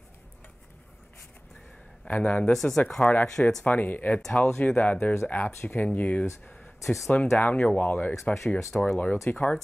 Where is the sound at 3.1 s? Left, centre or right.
Left.